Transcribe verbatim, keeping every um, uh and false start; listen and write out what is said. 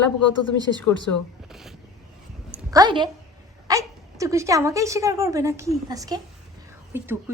পোকাও তো তুমি শেষ করছো। কই রে, এই টুকুস কি আমাকেই শিকার করবে নাকি আজকে? ওই টুকুস।